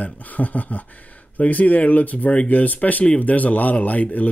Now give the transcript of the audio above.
So you see there, it looks very good, especially if there's a lot of light. It looks